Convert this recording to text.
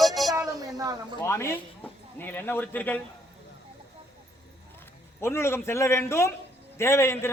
ஒரு காலம் என்னால் நம்ப சுவாமி, நீங்கள் என்ன உரைத்தீர்கள்? பொன்னுலகம் செல்ல வேண்டும், தேவேந்திரன்.